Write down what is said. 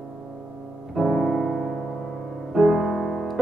(no speech)